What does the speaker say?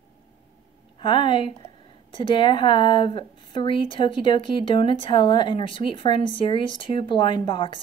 Hi! Today I have three Tokidoki Donutella and her Sweet Friend Series 2 blind boxes.